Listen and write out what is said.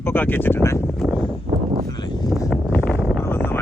ഒക്കെ ആക്കി വെച്ചിട്ടുണ്ടേ. അല്ലേ? വന്ന്.